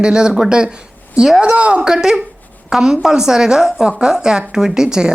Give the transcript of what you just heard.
లేదంటే ఏదో ఒకటి కంపల్సరీగా ఒక యాక్టివిటీ చేయాలి.